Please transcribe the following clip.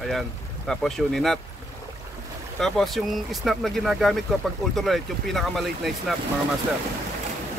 Ayan. Tapos uninat. Tapos yung snap na ginagamit ko pag ultralight, yung pinakamaliit na snap mga master.